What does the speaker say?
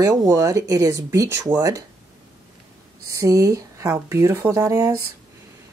Real wood. It is beech wood. See how beautiful that is?